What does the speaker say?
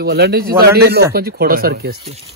वलांड्याची जाडी लोकांची खोडासारखी असते.